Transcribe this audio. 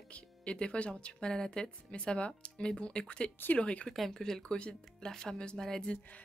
Et des fois j'ai un petit peu mal à la tête, mais ça va. Mais bon, écoutez, qui l'aurait cru quand même que j'ai le Covid, la fameuse maladie?